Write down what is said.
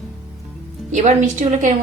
এবার মিষ্টিগুলোকে এর